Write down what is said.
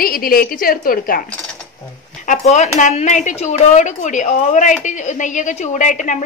ഇതിലേക്ക് ചേർത്ത് കൊടുക്കാം. അപ്പോൾ നന്നായിട്ട് ചൂടോട് കൂടി ഓവറായിട്ട് നെയ്യൊക്കെ ചൂടായിട്ട് നമ്മൾ